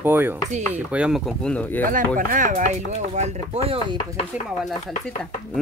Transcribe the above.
Pollo. Sí. Y pues yo me confundo. Y va la empanada, va, y luego va el repollo y pues encima va la salsita.